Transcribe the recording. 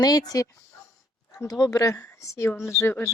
Добре, всі вон.